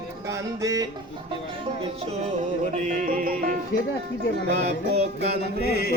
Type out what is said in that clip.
কান্দে কিশোরী, সেটা কি দিয়ে বাপ কান্দে।